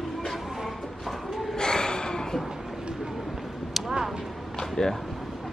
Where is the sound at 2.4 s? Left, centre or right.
Centre.